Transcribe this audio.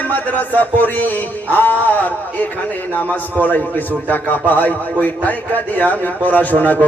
মাদ্রাসা পড়ি আর এখানে নামাজ পড়াই, কিছু টাকা পাই, ওই টাকা দিয়ে আমি পড়াশোনা।